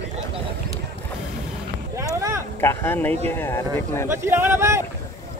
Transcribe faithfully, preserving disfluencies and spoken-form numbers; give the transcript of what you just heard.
कहाँ नहीं गए यार, देखना।